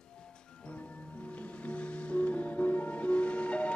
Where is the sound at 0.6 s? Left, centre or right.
Left.